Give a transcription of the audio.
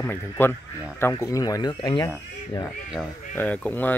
Mạnh thường quân trong cũng như ngoài nước anh nhé. Dạ. Rồi. Cũng.